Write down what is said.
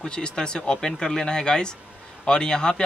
कुछ इस तरह से ओपन कर लेना है गाइज। और यहाँ पे।